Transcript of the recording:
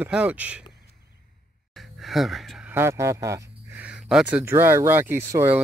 The pouch. All right, hot, hot, hot. Lots of dry, rocky soil.